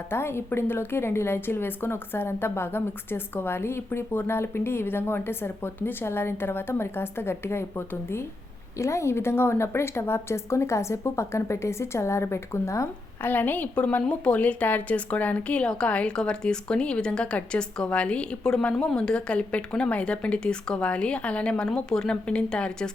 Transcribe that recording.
ఇప్పుడు ఇందులోకి 2 ఇలైచీలు వేసుకొని ఒకసారి అంతా బాగా మిక్స్ చేసుకోవాలి. ఇప్పుడు ఈ పూర్ణాల పిండి ఈ విధంగా ఉంటే సరిపోతుంది. చల్లారిన తర్వాత మరి కాస్త గట్టిగా అయిపోతుంది. ఇలా ఈ విధంగా ఉన్నప్పుడే స్టవ్ ఆఫ్ చేసుకొని కాసేపు పక్కన పెట్టేసి చల్లారబెట్టుకుందాం. అలానే ఇప్పుడు మనము పోలీలు తయారు చేసుకోవడానికి ఇలా ఒక ఆయిల్ కవర్ తీసుకొని ఈ విధంగా కట్ చేసుకోవాలి. ఇప్పుడు మనము ముందుగా కలిపి పెట్టుకున్న మైదా పిండి తీసుకోవాలి. అలానే మనము పూర్ణం పిండిని తయారు